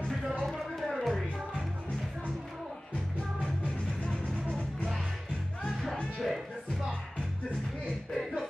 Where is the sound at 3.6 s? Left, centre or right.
Left.